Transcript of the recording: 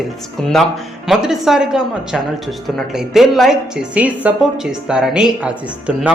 తెలుసుకుందాం. మొదటిసారిగా మా ఛానల్ చూస్తున్నట్లయితే లైక్ చేసి సపోర్ట్ చేస్తారని ఆశిస్తున్నాం.